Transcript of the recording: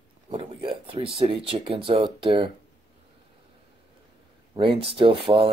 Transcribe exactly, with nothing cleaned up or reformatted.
What do we got? Three city chickens out there. Rain's still falling.